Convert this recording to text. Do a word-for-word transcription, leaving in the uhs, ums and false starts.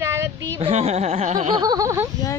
Lalandi mo. Yan.